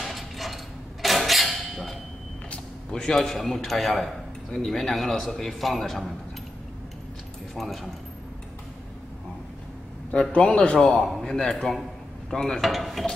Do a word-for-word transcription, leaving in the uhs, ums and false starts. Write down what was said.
对吧？不需要全部拆下来，这个里面两个螺丝可以放在上面的，可以放在上面。啊，在装的时候啊，我们现在装装的时候。